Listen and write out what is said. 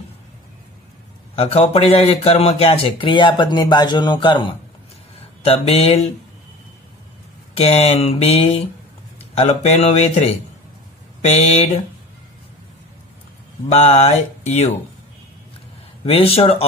ખબર પડી જાય છે કર્મ ક્યાં છે, ક્રિયાપદની બાજુનું કર્મ. The bill can be, hello, પેનું V3, paid by you. We should.